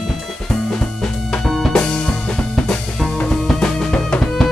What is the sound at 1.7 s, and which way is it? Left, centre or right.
Music, centre.